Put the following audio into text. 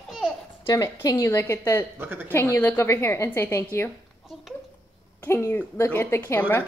Dermot, can you look at the Look at the camera. Can you look over here and say thank you? Can you look at the camera?